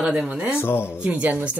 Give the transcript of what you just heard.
でもね。そう。君ちゃんの人。